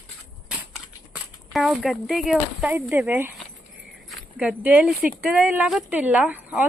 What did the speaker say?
ನಾವು ಗದ್ದೆಗೆ ಹೋಗ್ತಾ ಇದ್ದೇವೆ. ಗದ್ದೆಯಲ್ಲಿ ಸಿಗ್ತದ ಇಲ್ಲ ಗೊತ್ತಿಲ್ಲ.